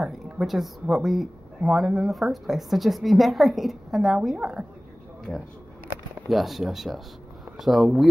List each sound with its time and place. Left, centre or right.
0.0 s speech: centre
6.2 s speech: centre